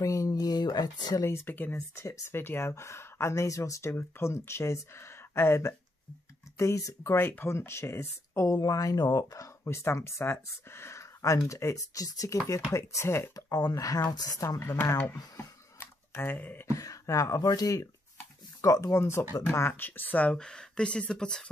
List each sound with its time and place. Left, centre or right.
0.0 s a sound: left
1.2 s speech: left
1.8 s speech: left
8.5 s speech: left
14.6 s speech: left
15.3 s a sound: left
16.7 s speech: left
20.3 s speech: centre